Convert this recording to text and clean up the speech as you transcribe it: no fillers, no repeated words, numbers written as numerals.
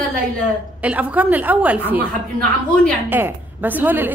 ليلى؟ الافوكا من الأول فيه. عم حب انه عم قول يعني. إيه بس هول.